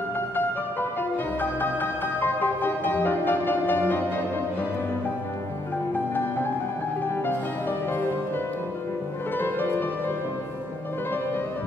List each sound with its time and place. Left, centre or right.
1.4 s music: left
9.4 s music: left